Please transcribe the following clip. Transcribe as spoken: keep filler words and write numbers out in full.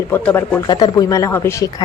এরপর তো আবার কলকাতার বইমেলা হবে, সেখানে।